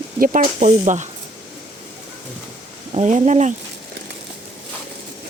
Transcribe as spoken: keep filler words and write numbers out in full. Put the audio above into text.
Di purple ba? O, yan na lang.